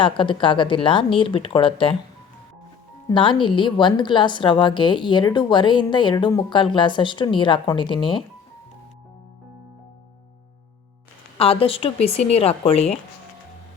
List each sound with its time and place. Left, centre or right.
0.0 s a woman's voice: centre
3.1 s a woman's voice: centre
11.3 s a woman's voice: left